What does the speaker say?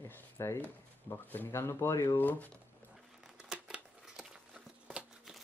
यसलाई बक्स त निकाल्नु पर्यो।